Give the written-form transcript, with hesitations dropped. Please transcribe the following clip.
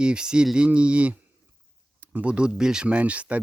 І всі лінії будуть більш-менш стабільні.